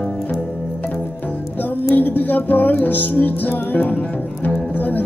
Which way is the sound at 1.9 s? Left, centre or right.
Left.